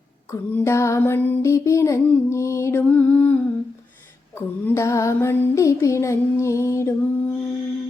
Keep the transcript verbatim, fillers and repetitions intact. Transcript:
കുണ്ടാമണ്ടി പിണഞ്ഞിടും, കുണ്ടാമണ്ടി പിണഞ്ഞിടും.